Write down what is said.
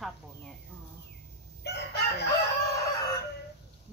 Top on that.